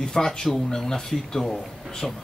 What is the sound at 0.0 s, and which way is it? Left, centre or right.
Speech, centre.